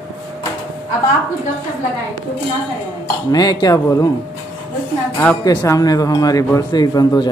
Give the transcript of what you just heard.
अब आप कुछ गपशप लगाएं, चुप ना खड़े हों। मैं क्या बोलूं, आपके सामने तो हमारी बोलते ही बंद हो जाए।